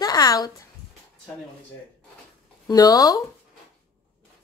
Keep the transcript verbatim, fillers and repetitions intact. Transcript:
That out. Turn it on its head. No.